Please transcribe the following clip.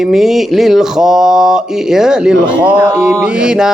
Lil khaibina.